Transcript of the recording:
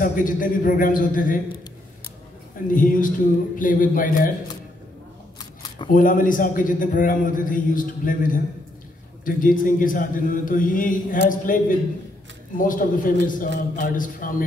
साहब के जितने भी प्रोग्राम्स होते थे, and he used to play with my dad. Ghulam Ali साहब के जितने प्रोग्राम होते थे, he used to play with him. Jagjit Singh के साथ इन्होंने, तो he has played with most of the famous artist from.